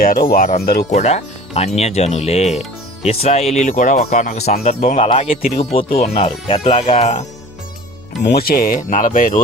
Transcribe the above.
వారందరూ కూడా అన్యజనులే. ఇశ్రాయేలీలు కూడా ఒకానొక సందర్భంలో అలాగే తిరిగిపోతూ ఉన్నారు. ఎట్లాగా? మోషే 40